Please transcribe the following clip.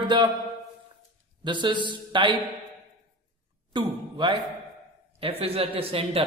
This is type 2. Why? F is at the center.